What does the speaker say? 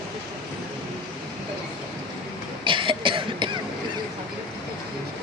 (no speech)